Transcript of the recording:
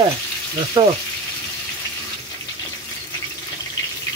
दोस्तों।